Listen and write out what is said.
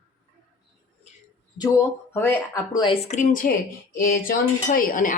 જુઓ, હવે આપણું આઈસ્ક્રીમ છે એ ચર્ન થઈ અને.